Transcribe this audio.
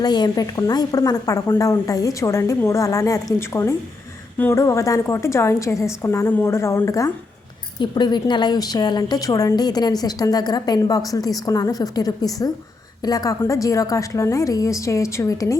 ఏం పెట్టుకున్నా ఇప్పుడు మనకు పడకుండా ఉంటాయి. చూడండి, మూడు అలానే అతికించుకొని మూడు ఒకదానికొకటి జాయిన్ చేసేసుకున్నాను, మూడు రౌండ్గా. ఇప్పుడు వీటిని ఎలా యూజ్ చేయాలంటే చూడండి, ఇది నేను సిస్టమ్ దగ్గర పెన్ బాక్సులు తీసుకున్నాను, 50 రూపీస్. ఇలా కాకుండా జీరో కాస్ట్లోనే రీయూజ్ చేయొచ్చు వీటిని.